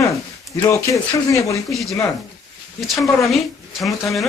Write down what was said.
이렇게 상승해버린 끝이지만 이 찬바람이 잘못하면.